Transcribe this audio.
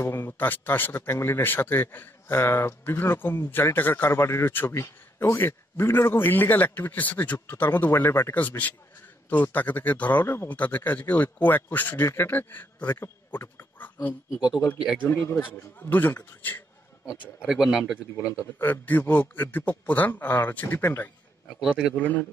এবং তার সাথে প্যাঙ্গোলিনের সাথে বিভিন্ন রকম জালি টাকার কারবারের ছবি এবং বিভিন্ন রকম ইলিগাল অ্যাক্টিভিটির সাথে যুক্ত, তার মধ্যে wild life articles বেশি। তো তাকে ধরা হলো এবং তাদেরকে আজকে ওই কো অ্যাকিউজড রিলেটেডে তাদেরকে কোর্টে পুট করা হলো। গতকাল কি একজনকেই ধরেছিলেন? দুজনকে ধরেছি। আচ্ছা, আরেকবার নামটা যদি বলেন তাদের। দীপক প্রধান আর হচ্ছে দীপেন রায়। কোথা থেকে ধরলেন?